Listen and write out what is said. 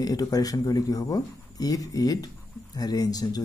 এইটো কাৰেকশ্যন কৰিলে কি হ'ব? If it rains.